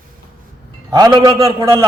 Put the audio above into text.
ಹಾಲು ಬ್ಲಾಕ್ನವ್ರು ಕೊಡಲ್ಲ.